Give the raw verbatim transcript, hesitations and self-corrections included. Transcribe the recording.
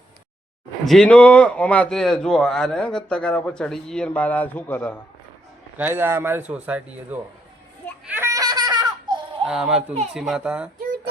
જીનું ઓમાં તે જો આ ને તગારા પર ચડી ગઈ અને બાર આ શું કરે? ગાઈઝ, આ અમારી સોસાયટી છે. જો, આ અમારી તુલસી માતા.